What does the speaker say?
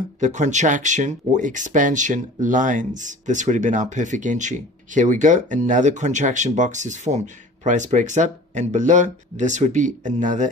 the contraction or expansion lines. This would have been our perfect entry. Here we go. Another contraction box is formed. Price breaks up and below. This would be another